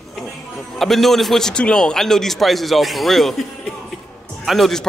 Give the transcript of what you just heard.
I've been doing this with you too long. I know these prices are for real. I know these.